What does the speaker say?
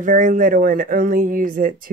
Very little and only use it to